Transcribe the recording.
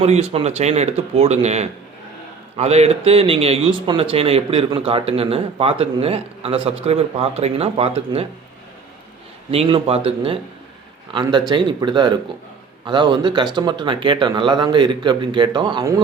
Use பண்ண செயினை எடுத்து போடுங்க, அதை எடுத்து நீங்கள் யூஸ் பண்ண செயினை எப்படி இருக்குன்னு காட்டுங்கன்னு பார்த்துக்குங்க. அந்த சப்ஸ்கிரைபர் பார்க்குறீங்கன்னா பார்த்துக்குங்க, நீங்களும் பார்த்துக்குங்க. அந்த செயின் இப்படி தான் இருக்கும். அதாவது வந்து கஸ்டமர்கிட்ட நான் கேட்டேன், நல்லா தாங்க இருக்குது அப்படின்னு கேட்டோம். அவங்களும்.